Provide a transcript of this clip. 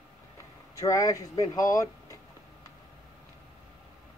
Trash has been hauled.